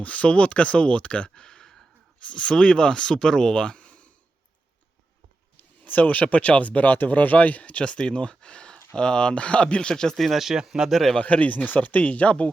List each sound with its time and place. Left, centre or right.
0.0 s speech: left
1.5 s a sound: left
2.2 s speech: left
5.5 s a sound: left
6.2 s speech: left
6.8 s speech: left
7.9 s speech: left
9.3 s speech: left
9.9 s speech: left
10.2 s speech: centre
10.8 s speech: centre
11.2 s speech: left